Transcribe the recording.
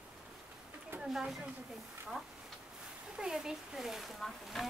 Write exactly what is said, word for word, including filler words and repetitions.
気分大丈夫ですか？ちょっと指失礼しますね。